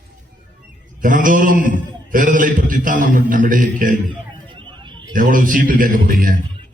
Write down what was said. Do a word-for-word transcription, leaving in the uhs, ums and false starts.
தினந்தோறும் தேர்தலை பற்றித்தான் நம்ம நம்மிடையே கேள்வி. எவ்வளவு சீட்டு கேட்க போறீங்க?